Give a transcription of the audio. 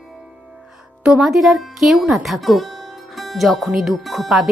তোমাদের আর কেউ না থাকুক, যখনই দুঃখ পাবে।